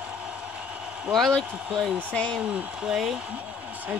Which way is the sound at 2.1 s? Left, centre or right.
Centre.